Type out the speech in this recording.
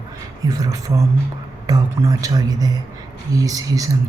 ಇವರ form top notch ಆಗಿದೆ ಈ ಸೀಸನ್.